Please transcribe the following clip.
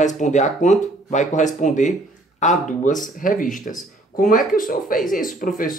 Corresponder a quanto? Vai corresponder a duas revistas. Como é que o senhor fez isso, professor?